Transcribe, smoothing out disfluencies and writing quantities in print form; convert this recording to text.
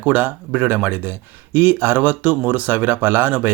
ಕೂಡ ಬಿಡುಗಡೆ ಮಾಡಿದೆ. ಈ 63,000 ಫಲಾನುಭವಿ.